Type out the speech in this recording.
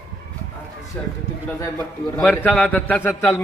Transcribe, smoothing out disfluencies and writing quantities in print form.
आता शर्ट तिकडं जाय बट्टीवर. बरं चला आता तसंच चाल.